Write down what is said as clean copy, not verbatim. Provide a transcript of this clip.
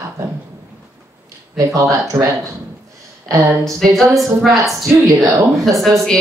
Happen. They call that dread. And they've done this with rats too, you know, associating.